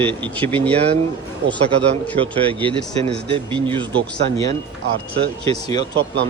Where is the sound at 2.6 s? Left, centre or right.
Right.